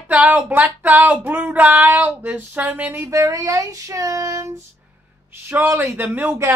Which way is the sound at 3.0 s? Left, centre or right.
Right.